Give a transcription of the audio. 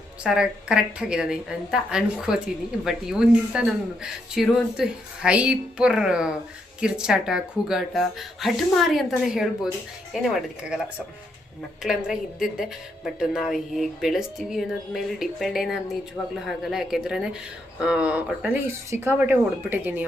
ಸರ ಕರೆಕ್ಟಾಗಿದ್ದಾನೆ ಅಂತ ಅನ್ಕೋತೀನಿ. ಬಟ್ ಇವನಿಗಿಂತ ನಮ್ಮ ಚಿರು ಅಂತೂ ಹೈಪರ್ ಕಿರ್ಚಾಟ, ಕೂಗಾಟ, ಹಠಮಾರಿ ಅಂತಲೇ ಹೇಳ್ಬೋದು. ಏನೇ ಮಾಡೋದಕ್ಕಾಗಲ್ಲ. ಸೊ ಮಕ್ಕಳಂದರೆ ಇದ್ದಿದ್ದೆ. ಬಟ್ ನಾವು ಹೇಗೆ ಬೆಳೆಸ್ತೀವಿ ಅನ್ನೋದ್ರ ಮೇಲೆ ಡಿಪೆಂಡ್. ಏನಾದ್ರು ನಿಜವಾಗ್ಲೂ ಆಗಲ್ಲ. ಯಾಕೆಂದ್ರೇ ಒಟ್ಟಿನಲ್ಲಿ ಸಿಕ್ಕಾಪಟ್ಟೆ ಹೊಡೆದ್ಬಿಟ್ಟಿದ್ದೀನಿ.